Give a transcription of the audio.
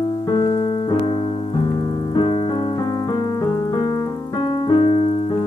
(no speech)